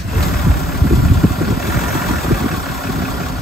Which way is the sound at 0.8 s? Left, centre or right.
Centre.